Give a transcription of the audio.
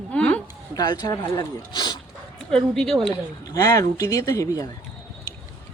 ডাল ছাড়া ভালো লাগছে। রুটি দিয়ে ভালো যাবে। হ্যাঁ, রুটি দিয়ে তো হেভি যাবে।